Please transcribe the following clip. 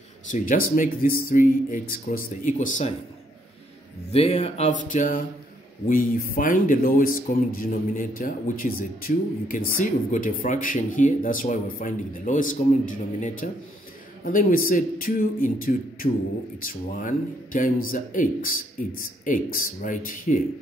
So you just make this 3x cross the equal sign. Thereafter, we find the lowest common denominator, which is a 2. You can see we've got a fraction here. That's why we're finding the lowest common denominator. And then we said 2 into 2, it's 1, times x, it's x right here.